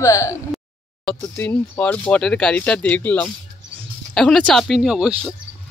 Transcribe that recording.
কতদিন পর বরের গাড়িটা দেখলাম, এখনো চাপিনি অবশ্য।